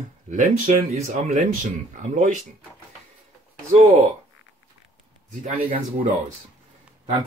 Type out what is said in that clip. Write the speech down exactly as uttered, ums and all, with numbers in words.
Lämpchen ist am Lämpchen, am Leuchten. So, sieht eigentlich ganz gut aus. Dann